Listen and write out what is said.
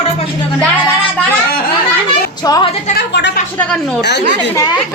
দাঁড়া দাঁড়া দাঁড়া। 6000 টাকার কটা 500 টাকার নোট? 1, 2, 3।